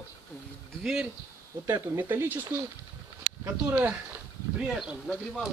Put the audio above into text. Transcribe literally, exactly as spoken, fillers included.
В дверь вот эту металлическую, которая при этом нагревала.